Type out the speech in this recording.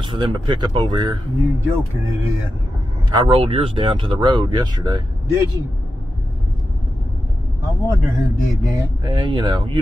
For them to pick up over here. You joking it is. I rolled yours down to the road yesterday. Did you? I wonder who did that. Yeah, you know, you